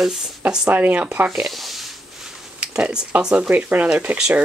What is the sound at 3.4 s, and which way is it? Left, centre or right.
Speech, right.